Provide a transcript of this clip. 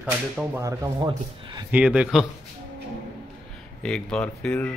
दिखा देता हूँ बाहर का माहौल। ये देखो एक बार फिर।